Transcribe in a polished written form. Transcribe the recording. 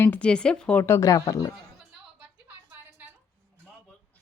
చేసే ఫోటోగ్రాఫర్లు.